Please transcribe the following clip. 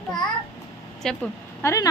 చెప్పు. అరే.